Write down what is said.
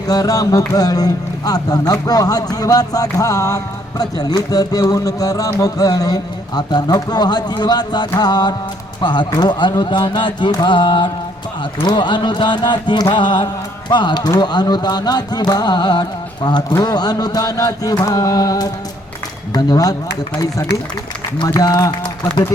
करा मोकळे, आता नको हा जीवाचा घाट. प्रचलित देऊन करा मोकळे, आता नको हा जीवाचा घाट. पाहतो अनुदानाची वाट, पाहतो अनुदानाची वाट, पाहतो अनुदानाची वाट, पाहतो अनुदानाची वाट. धन्यवाद त्या ताईसाठी माझ्या पद्धती.